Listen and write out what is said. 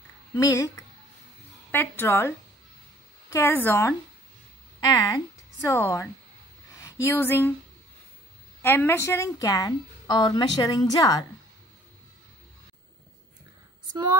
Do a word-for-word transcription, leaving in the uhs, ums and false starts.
Milk, petrol, kerosene and so on, using a measuring can or measuring jar. Small.